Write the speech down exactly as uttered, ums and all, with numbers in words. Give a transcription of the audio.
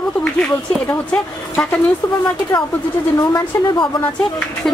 মতো বুঝিয়ে বলছি, এটা হচ্ছে ঢাকা নিউ সুপার মার্কেটের অপোজিটে যে নূর ম্যানশনের ভবন আছে, সেই।